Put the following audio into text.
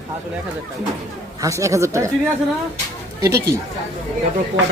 হাঁস 1000 টাকা। এটা কি?